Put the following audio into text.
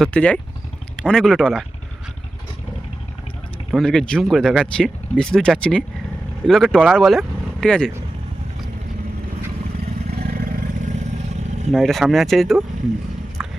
ধরতে যাই। অনেকগুলো ট্রলার, তোমাদেরকে জুম করে দেখাচ্ছি, বেশি দূর যাচ্ছি নি। এগুলোকে ট্রলার বলে, ঠিক আছে? না, এটা সামনে আছে তো।